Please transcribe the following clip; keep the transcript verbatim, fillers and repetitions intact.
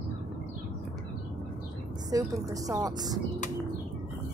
Soup and croissants.